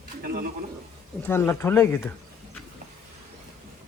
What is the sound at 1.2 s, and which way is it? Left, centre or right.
Speech, centre.